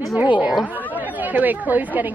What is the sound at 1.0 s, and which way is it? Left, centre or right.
Speech, right.